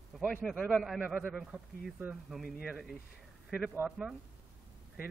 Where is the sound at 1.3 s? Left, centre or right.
Centre.